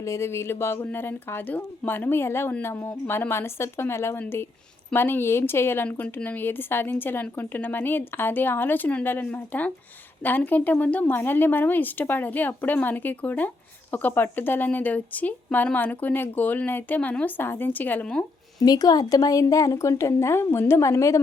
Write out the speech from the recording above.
లేదా వీళ్ళు బాగున్నారని కాదు. మనము ఎలా ఉన్నాము, మన మనస్తత్వం ఎలా ఉంది, మనం ఏం చేయాలనుకుంటున్నాం, ఏది సాధించాలనుకుంటున్నాం అని అదే ఆలోచన ఉండాలన్నమాట. దానికంటే ముందు మనల్ని మనము ఇష్టపడాలి. అప్పుడే మనకి కూడా ఒక పట్టుదల అనేది వచ్చి మనం అనుకునే గోల్ని అయితే మనము సాధించగలము. మీకు అర్థమైందే అనుకుంటున్నా. ముందు మన మీద.